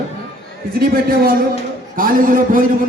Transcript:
కిచిడి పెట్టేవాళ్ళు కాలేజీలో భోజనం.